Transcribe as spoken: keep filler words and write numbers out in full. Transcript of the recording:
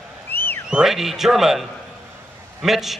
Brady German, Mitch.